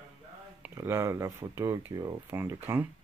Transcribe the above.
Voilà la photo qui est au fond d'écran.